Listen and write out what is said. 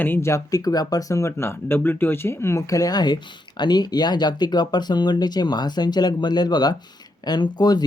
आणि जागतिक व्यापार संघटना WTOचे मुख्यालय आहे. आणि या जागतिक व्यापार संघटनेचे महासंचालक बनले आहेत बघा एनकोजी.